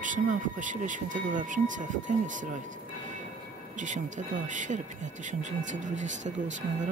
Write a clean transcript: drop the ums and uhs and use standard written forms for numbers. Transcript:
Otrzymał w kościele świętego Wawrzyńca w Konnersreuth 10 sierpnia 1928.